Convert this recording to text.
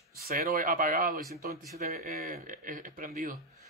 0 es apagado y 127 es prendido.